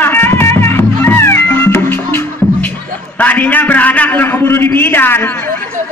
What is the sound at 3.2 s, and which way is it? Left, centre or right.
A man's voice, left.